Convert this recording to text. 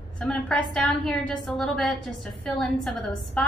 So I'm gonna press down here just a little bit just to fill in some of those spots.